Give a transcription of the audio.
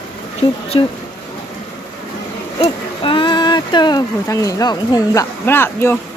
ชุบชุบ อึ๊บ เตอ ผู้ทางนี้ลอกหุงบลับบลับอยู่